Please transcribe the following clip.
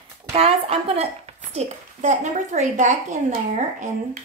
Guys, I'm going to stick that number 3 back in there and